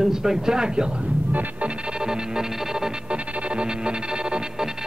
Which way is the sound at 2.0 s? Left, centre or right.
Centre.